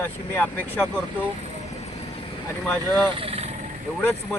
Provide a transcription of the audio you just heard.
अशी मी अपेक्षा करतो आणि माझं एवढंच.